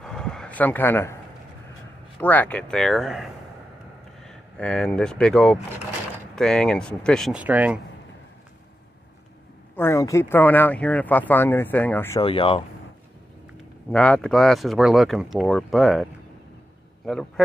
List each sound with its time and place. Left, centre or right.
0.0 s a sound: centre
2.1 s speech: centre
9.8 s speech: centre
12.2 s speech: left
13.8 s a man's voice: centre